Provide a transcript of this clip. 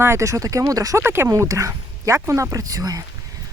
Знаєте, що таке мудра? Що таке мудра? Як вона працює?